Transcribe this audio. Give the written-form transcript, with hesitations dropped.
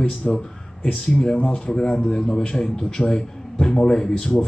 Questo è simile a un altro grande del Novecento, cioè Primo Levi, suo